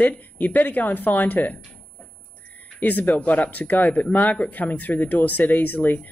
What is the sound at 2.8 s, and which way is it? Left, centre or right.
A woman's voice, left.